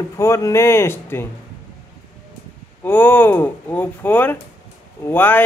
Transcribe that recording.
For nest. O for.